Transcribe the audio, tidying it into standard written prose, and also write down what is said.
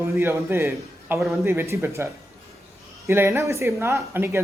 பகுதியில் வந்து அவர் வந்து வெற்றி பெற்றார். இதில் என்ன விஷயம்னா, அன்றைக்கி